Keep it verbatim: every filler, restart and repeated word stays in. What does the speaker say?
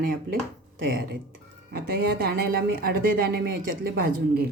आपले तयार आहेत. आता या दाण्याला मी अर्धे दाणे मी याच्यातले भाजून घेईल.